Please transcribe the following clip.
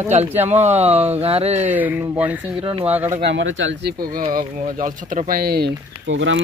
ଚାଲିଛି ଆମ ଗାଁରେ ବଣିସିଂର ନୂଆଗଡ଼ ଗ୍ରାମରେ ଚାଲିଛି ଜଳଛତ୍ର ପାଇଁ ପ୍ରୋଗ୍ରାମ।